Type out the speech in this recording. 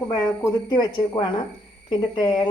കുതിർത്തി വെച്ചേക്കുവാണ്. പിന്നെ തേങ്ങ.